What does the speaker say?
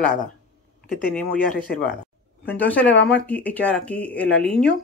Que tenemos ya reservada. Entonces le vamos a echar aquí el aliño.